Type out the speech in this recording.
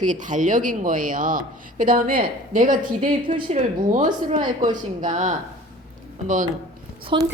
그게 달력인 거예요. 그 다음에 내가 디데이 표시를 무엇으로 할 것인가 한번.